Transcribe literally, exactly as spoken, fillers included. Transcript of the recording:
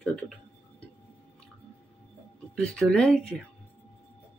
Что тут? Представляете?